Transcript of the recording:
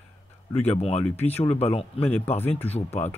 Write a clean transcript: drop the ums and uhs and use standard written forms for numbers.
Le Gabon a le pied sur le ballon, mais ne parvient toujours pas à